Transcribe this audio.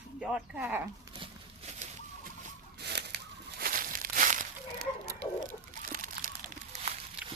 ยอดค่ะ